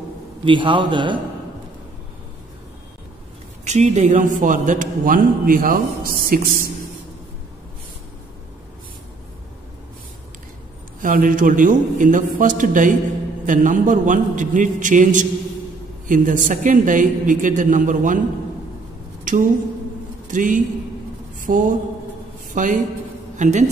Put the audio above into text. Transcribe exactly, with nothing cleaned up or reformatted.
We have the tree diagram for that one, we have six. I already told you in the first die the number one did not change. In the second die we get the number one, two, three, four, five and then.